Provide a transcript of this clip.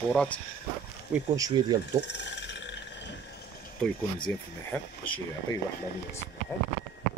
ويكون شوية ديال الضوء، الضوء يكون مزيان في المحل باش يعطي واحد la lumière في المحل.